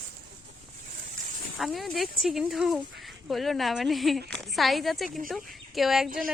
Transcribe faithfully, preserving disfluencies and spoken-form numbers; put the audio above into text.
আমিও দেখছি কিন্তু হলো না, মানে সাইজ আছে কিন্তু কেউ একজন।